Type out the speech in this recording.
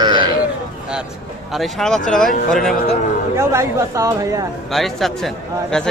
আচ্ছা, আর এই ষাঁড় বাচ্চাটা ভাই হরিণের মতো? এটাও 22 বাচ্চা ভাইয়া। 22 চাচ্ছেন। বেচা।